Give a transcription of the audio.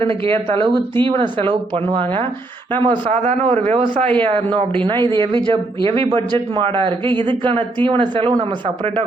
ஏற்ற அளவுக்கு தீவன செலவு பண்ணுவாங்க. நம்ம சாதாரண ஒரு விவசாயியாக இருந்தோம் அப்படின்னா இது ஹெவி பட்ஜெட் மாடாக இருக்குது. இதுக்கான தீவன செலவு நம்ம செப்பரேட்டாக.